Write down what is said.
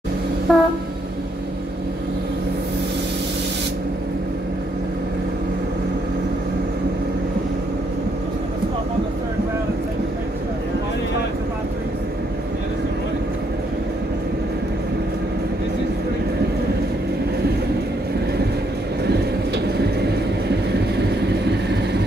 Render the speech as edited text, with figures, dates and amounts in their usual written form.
Just going to stop on the third round and take a picture. Yeah. Charge the batteries. Yeah, that's all right. This is free.